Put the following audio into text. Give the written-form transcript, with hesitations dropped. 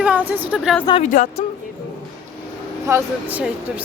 Ve 6. sınıfta biraz daha video attım. Fazla şey, dur.